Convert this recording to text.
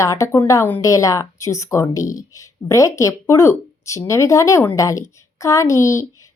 దాటకుండా ఉండేలా చూసుకోండి. బ్రేక్ ఎప్పుడూ చిన్నవిగానే ఉండాలి, కానీ.